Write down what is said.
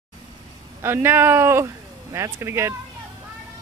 Oh no! Matt's gonna get.